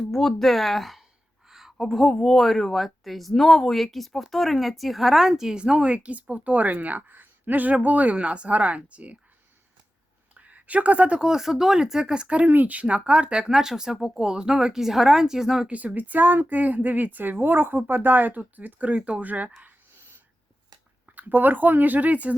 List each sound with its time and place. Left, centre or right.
0.0 s speech: centre; by 9.1 s right
10.3 s a sound: right
11.2 s speech: centre
13.4 s speech: centre
15.7 s speech: right
21.1 s speech: right